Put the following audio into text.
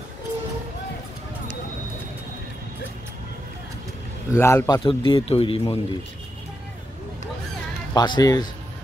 লাল পাথর দিয়ে তৈরি মন্দির। পাশের।